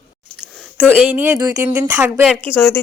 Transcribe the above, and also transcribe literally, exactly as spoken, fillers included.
তো এই নিয়ে দুই তিন দিন থাকবে আর কি, যতদিন।